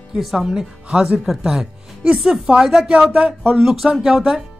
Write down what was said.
के सामने हाजिर करता है। इससे फायदा क्या होता है और नुकसान क्या होता है?